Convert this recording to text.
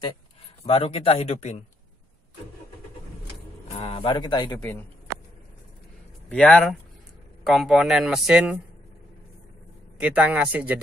Baru kita hidupin. Nah, baru kita hidupin. Biar komponen mesin kita ngasih jeda.